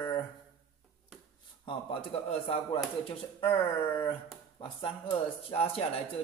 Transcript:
好，把这个2杀过来，这就是2，把3、2拉下来，这。